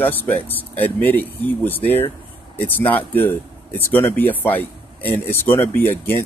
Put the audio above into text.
Suspects admitted he was there, it's not good. It's going to be a fight, and it's going to be against.